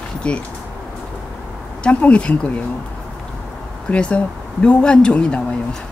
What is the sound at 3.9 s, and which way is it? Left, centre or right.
Speech, centre.